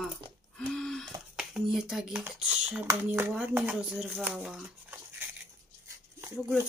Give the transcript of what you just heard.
Nie tak jak trzeba, nieładnie rozerwała. W ogóle.